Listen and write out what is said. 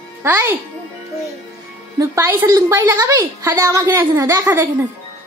এই নুপাই সে লুপাই লাগাবি? হ্যাঁ, আমাকে না, দেখা দেখে না।